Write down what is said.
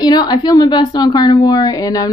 You know, I feel my best on carnivore, and I'm